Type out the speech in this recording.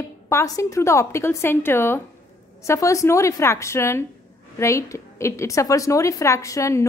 Passing through the optical center suffers no refraction, right? It suffers no refraction,